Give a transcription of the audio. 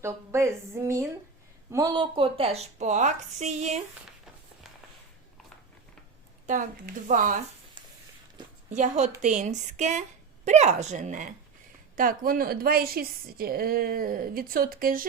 Без змін. Молоко теж по акції. Так, два. Яготинське пряжене. Так, воно 2,6%.